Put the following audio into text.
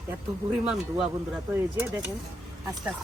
এত পরিমাণ ধোয়া বন্ধুরা। তো এই যে দেখেন আস্তে আস্তে।